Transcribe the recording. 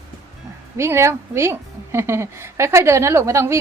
วิ่งเร็ว วิ่ง ค่อยๆเดินนะลูกไม่ต้องวิ่ง